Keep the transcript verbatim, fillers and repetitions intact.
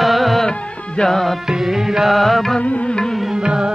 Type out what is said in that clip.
जा तेरा बंदा।